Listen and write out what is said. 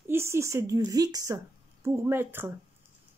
Ici, c'est du Vicks pour mettre.